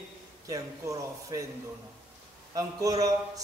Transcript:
Che ancora offendono, ancora.